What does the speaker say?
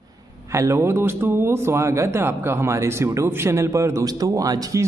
Hello दोस्तों, स्वागत है आपका हमारे इस यूट्यूब चैनल पर। दोस्तों आज की।